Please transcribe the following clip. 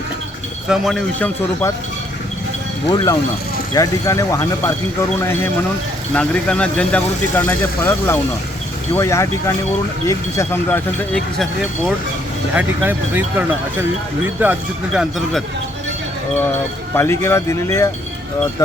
सम आणि विषम स्वरूपात बोर्ड लावणं, या ठिकाणी वाहनं पार्किंग करू नये हे म्हणून नागरिकांना जनजागृती करण्याचे फलक लावणं किंवा या ठिकाणीवरून एक दिशा समजा असेल तर एक दिशाचे बोर्ड ह्या ठिकाणी प्रसारित करणं, अशा विविध अधिसूचनेच्या अंतर्गत पालिकेला दिलेले.